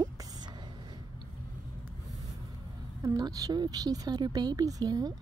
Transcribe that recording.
I'm not sure if she's had her babies yet.